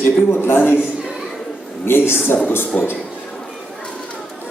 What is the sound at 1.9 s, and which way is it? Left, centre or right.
A man's voice, left.